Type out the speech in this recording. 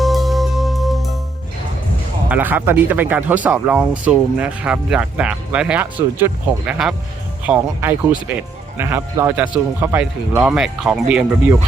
เอาละครับ ตอนนี้จะเป็นการทดสอบลองซูมนะครับ จากระยะ 0.6 นะครับ ของ iQOO 11 นะครับ เราจะซูมเข้าไปถึงล้อแม็กของ BMW.